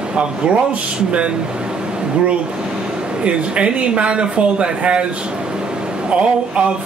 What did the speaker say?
A Grassmann group is any manifold that has all of